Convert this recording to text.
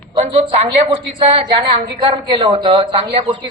पण जो चांगल्या गोष्टीचा ज्याने अंगीकार केलं होतं, चांगल्या गोष्टी.